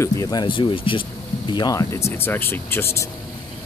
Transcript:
The Atlanta Zoo is just beyond. It's actually just